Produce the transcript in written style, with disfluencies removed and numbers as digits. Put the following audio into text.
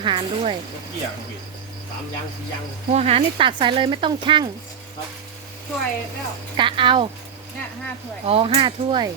หารด้วย กี่อย่างพี่ สามอย่างสี่อย่าง หัวหารนี่ตักใส่เลยไม่ต้องชั่ง ครับ ถ้วยแล้ว กะเอา เนี่ยห้าถ้วย อ๋อห้าถ้วย